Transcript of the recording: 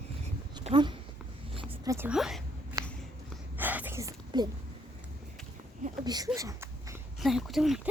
План спрацював. Такі, блін. Ми обійшли вже. Знаю, куди вона йде.